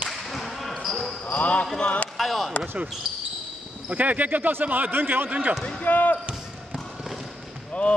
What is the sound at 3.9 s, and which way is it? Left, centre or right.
Speech, right.